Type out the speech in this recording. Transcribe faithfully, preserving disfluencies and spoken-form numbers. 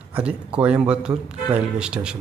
అది Coimbatore railway station.